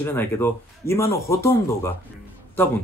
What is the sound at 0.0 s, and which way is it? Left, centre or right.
Speech, centre.